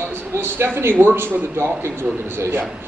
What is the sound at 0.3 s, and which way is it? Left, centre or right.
A man's voice, right.